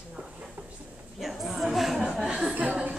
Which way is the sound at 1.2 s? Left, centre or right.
Centre.